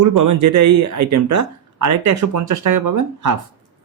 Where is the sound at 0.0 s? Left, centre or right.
Right.